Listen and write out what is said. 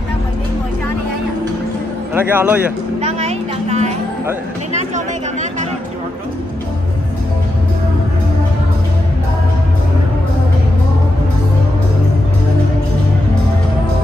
ហ្នឹងគេអស់លុយ ដឹងហើយដឹងដែរនេះណាចូលមេកាណាបាត់។